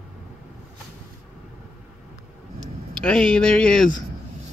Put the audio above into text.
Hey, there he is.